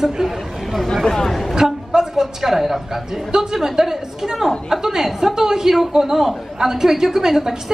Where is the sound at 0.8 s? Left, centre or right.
Centre.